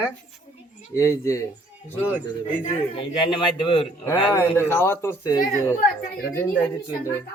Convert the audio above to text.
এই যে। এই যে। এই জানে মাধ্যমে। হ্যাঁ, এটা খাওয়া তোরছে, এই যে এটা দিন দেয় দিতে।